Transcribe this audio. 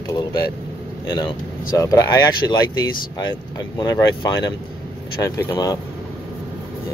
A little bit, you know. So, but I actually like these. Whenever I find them, I try and pick them up.